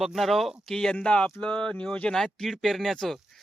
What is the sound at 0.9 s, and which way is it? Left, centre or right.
Speech, left.